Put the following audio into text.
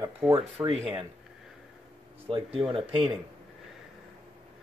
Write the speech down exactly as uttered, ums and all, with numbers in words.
Pour it freehand. It's like doing a painting.